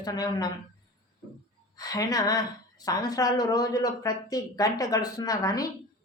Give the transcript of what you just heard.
ఉన్నాం. అయినా సంవత్సరాలు, రోజులు, ప్రతి గంట గడుస్తున్నా కానీ.